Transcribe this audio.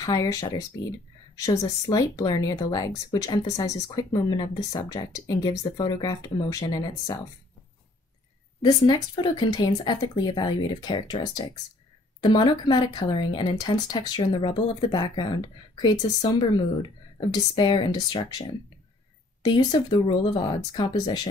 Higher shutter speed shows a slight blur near the legs, which emphasizes quick movement of the subject and gives the photographed emotion in itself. This next photo contains ethically evaluative characteristics. The monochromatic coloring and intense texture in the rubble of the background creates a somber mood of despair and destruction. The use of the rule of odds composition